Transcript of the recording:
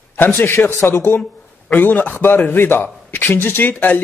Həmçinin Şeyx Saduqun Uyun Əxbar-ı Rida 2-ci cild.